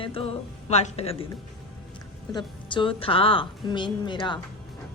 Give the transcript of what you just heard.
तो वाट लगा दी, मतलब जो था मेन मेरा।